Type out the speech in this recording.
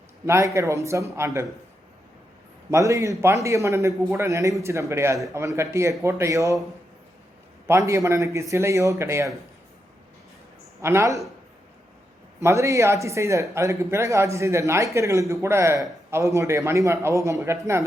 நாயக்கர் வம்சம் ஆண்டது. மதுரையில் பாண்டிய மன்னனுக்கு கூட நினைவு சின்னம் கிடையாது. அவன் கட்டிய கோட்டையோ பாண்டிய மன்னனுக்கு சிலையோ கிடையாது. ஆனால் மதுரையை ஆட்சி செய்த, அதற்கு பிறகு ஆட்சி செய்த நாயக்கர்களுக்கு கூட அவங்களுடைய அவங்க கட்டின அந்த